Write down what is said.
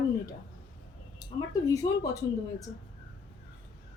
এটা আমার তো ভীষণ পছন্দ হয়েছে।